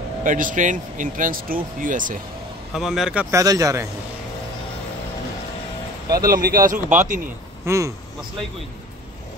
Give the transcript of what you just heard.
Pedestrian entrance to USA। हम America पैदल जा रहे हैं। पैदल अमेरिका, ऐसी कोई बात ही नहीं है। मसला ही कोई नहीं।